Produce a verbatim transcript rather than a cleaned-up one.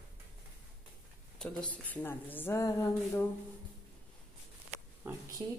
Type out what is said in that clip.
Tudo se finalizando. Aqui.